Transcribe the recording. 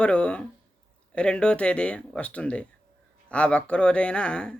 2వ తేదీ వస్తుంది. ఆ ఒక్కరోజైనా.